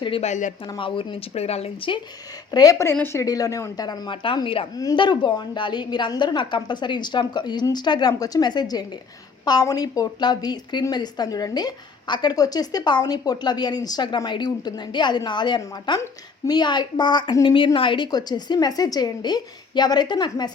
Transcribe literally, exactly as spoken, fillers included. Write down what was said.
షిరిడి బయలుదేరుతాను మా ఊరి నుంచి, పిడుగురాళ్ళ నుంచి. రేపు నేను షిరిడీలోనే ఉంటానన్నమాట. మీరందరూ బాగుండాలి. మీరందరూ నాకు కంపల్సరీ ఇన్స్టా ఇన్స్టాగ్రామ్కి వచ్చి మెసేజ్ చేయండి. పావని పోట్ల వి స్క్రీన్ మీద ఇస్తాను చూడండి. అక్కడికి వచ్చేస్తే పావని పోట్ల వి అని ఇన్స్టాగ్రామ్ ఐడి ఉంటుందండి, అది నాదే అనమాట. మీ మా మీరు నా ఐడికి వచ్చేసి మెసేజ్ చేయండి. ఎవరైతే నాకు మెసేజ్